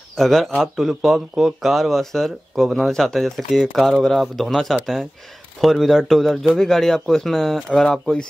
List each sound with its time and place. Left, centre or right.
0.1 s a man's voice: centre